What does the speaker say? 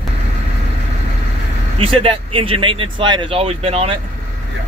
You said that engine maintenance light has always been on it? Yeah.